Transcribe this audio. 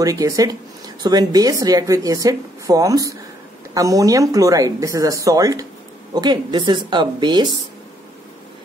Acid. So when base react with acid forms ammonium chloride. This is a salt. Okay, this is a base.